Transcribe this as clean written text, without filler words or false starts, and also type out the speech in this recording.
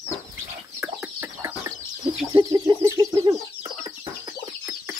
(no speech)